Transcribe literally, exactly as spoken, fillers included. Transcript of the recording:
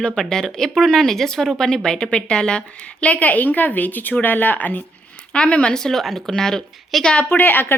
పడ్డారు. ఇప్పుడు నా నిజస్వరూపాన్ని బయట పెట్టాలా లేక ఇంకా వేచి చూడాలా అని ఆమె మనసులో అనుకున్నారు. ఇక అప్పుడే అక్కడ.